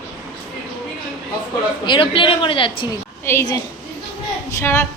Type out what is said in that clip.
এরোপ্লেনে করে যাচ্ছি। এই যে সারা।